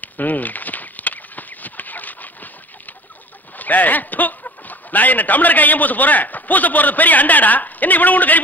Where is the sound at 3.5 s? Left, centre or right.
Left.